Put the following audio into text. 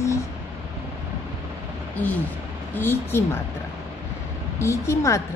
ई, ई की मात्रा, ई की मात्रा।